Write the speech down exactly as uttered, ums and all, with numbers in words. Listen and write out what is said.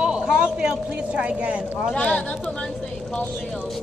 Call failed. Please try again. All the Yeah, that's what mine's saying. Call failed.